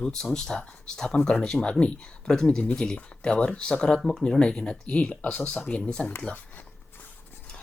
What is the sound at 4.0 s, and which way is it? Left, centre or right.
Speech, centre.